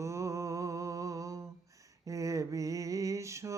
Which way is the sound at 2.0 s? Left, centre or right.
Right.